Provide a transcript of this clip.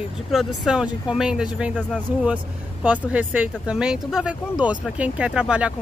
De produção, de encomenda, de vendas nas ruas, posto receita também, tudo a ver com doce. Pra quem quer trabalhar com